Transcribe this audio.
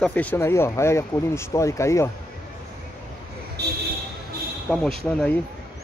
Tá fechando aí, ó. Aí a colina histórica aí, ó. Tá mostrando aí.